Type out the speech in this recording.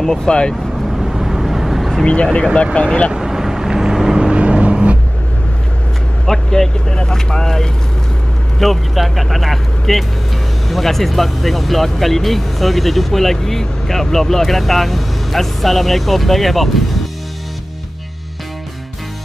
Number 5. Si minyak dia kat belakang ni lah. Okey, kita dah sampai. Jom kita angkat tanah. Okey. Terima kasih sebab tengok vlog aku kali ni. So kita jumpa lagi kat vlog-vlog akan datang. Assalamualaikum. Bye bye.